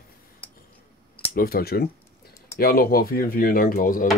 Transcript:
Läuft halt schön. Ja, nochmal vielen, vielen Dank, Klaus. Also.